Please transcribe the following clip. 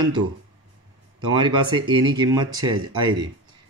પરંતુ તમારી પાસે એની કિંમત છે જ, આઈ રહી.